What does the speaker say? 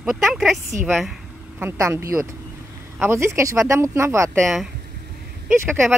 Вот там красиво. Фонтан бьет. А вот здесь, конечно, вода мутноватая. Видишь, какая вода?